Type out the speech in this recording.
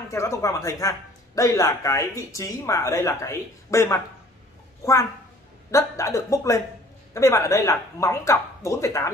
Theo dõi thông qua màn hình ha. Đây là cái vị trí mà ở đây là cái bề mặt khoan đất đã được múc lên. Cái bề mặt ở đây là móng cọc 4,8.